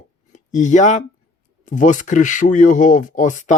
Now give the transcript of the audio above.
І я воскрешу його в останній.